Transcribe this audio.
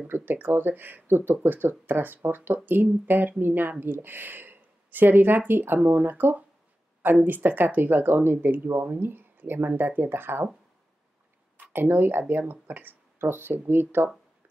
Brutte cose, tutto questo trasporto interminabile. Si è arrivati a Monaco, hanno distaccato i vagoni degli uomini, li ha mandati a Dachau e noi abbiamo proseguito.